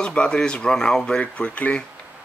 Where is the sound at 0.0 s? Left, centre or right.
Left.